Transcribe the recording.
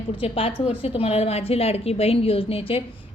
पुढचे 5 वर्ष तुम्हाला माझी लाडकी बहीण योजनेचे.